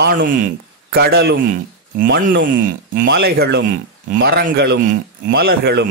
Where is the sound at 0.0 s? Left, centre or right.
Right.